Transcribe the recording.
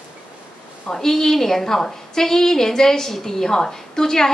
吼，11年吼，这11年这是伫吼，拄则。